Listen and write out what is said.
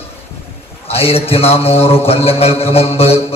1400 കൊല്ലങ്ങൾക്ക് മുമ്പ്.